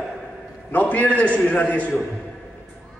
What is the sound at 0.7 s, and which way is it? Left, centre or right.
A man's voice, left.